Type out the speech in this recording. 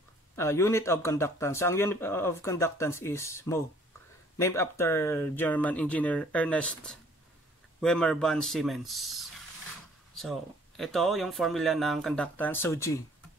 Unit of conductance. So, ang unit of conductance is mho. Named after German engineer Ernest Wemmer von Siemens. So, ito yung formula ng conductance, so G.